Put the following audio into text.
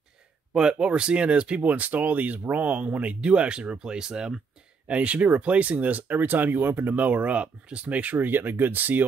But what we're seeing is people install these wrong when they do actually replace them. And you should be replacing this every time you open the mower up, just to make sure you're getting a good seal.